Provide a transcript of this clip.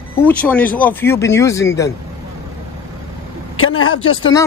Which one is of you been using then? Can I have just a number?